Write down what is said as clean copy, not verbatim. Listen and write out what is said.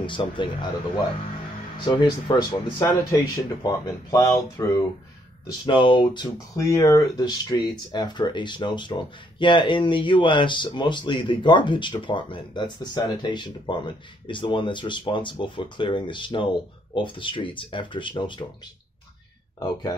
Something out of the way. So here's the first one. The sanitation department plowed through the snow to clear the streets after a snowstorm. Yeah, in the U.S., mostly the garbage department, that's the sanitation department, is the one that's responsible for clearing the snow off the streets after snowstorms. Okay.